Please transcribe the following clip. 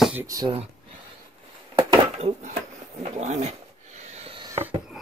Jigsaw. Oh, blimey.